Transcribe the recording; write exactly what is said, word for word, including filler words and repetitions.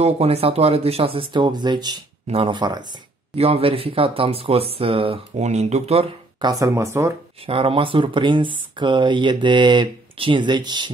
O condensatoare de șase sute optzeci nanofarazi. Eu am verificat, am scos un inductor ca să-l măsor și am rămas surprins că e de cincizeci.